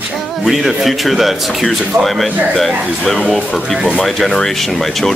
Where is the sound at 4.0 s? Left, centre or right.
Centre.